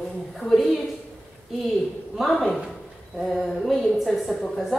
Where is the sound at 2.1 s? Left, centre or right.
Centre.